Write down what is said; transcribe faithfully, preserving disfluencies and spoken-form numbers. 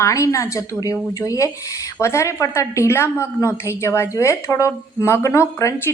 પાણી ના જતું રહેવું જોઈએ. વધારે પડતા ઢીલા મગ ન થઈ જવા જોઈએ. થોડો મગનો ક્રન્ચી.